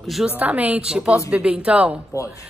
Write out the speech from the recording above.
Justamente. Posso beber então? Pode.